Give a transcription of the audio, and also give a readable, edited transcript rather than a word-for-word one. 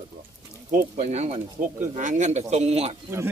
ทุกข์ไปหยังวะนี่ ทุกข์คือหาเงินไปส่งงวด